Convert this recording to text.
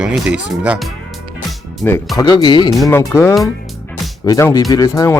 적용이 되어 있습니다. 네, 가격이 있는 만큼 외장 BB를 사용할